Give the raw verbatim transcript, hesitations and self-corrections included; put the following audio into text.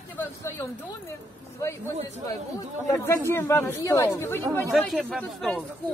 В своем доме, в своей, возле своего дома. Так зачем вам стол? Девочки, вы не понимаете, что Зачем вам тут стол? Происходит.